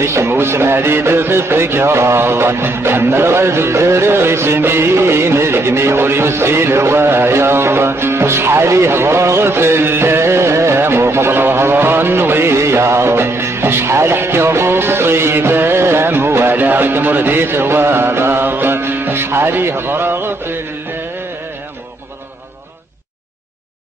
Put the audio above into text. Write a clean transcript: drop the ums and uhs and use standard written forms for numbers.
Kemm wissen ma di d-tfekreḍ. Ḥemmleɣ ad bedreɣ isem-im, deg imi ur yuzzil wayeḍ. Acḥal i hedreɣ fell-am, uqbel ad hedren wiyaḍ. Acḥal ḥkiɣ f ṣṣifa-m, walaɣ-kem ur di twalaḍ. Acḥal i hedreɣ fell-am, uqbel ad hedren.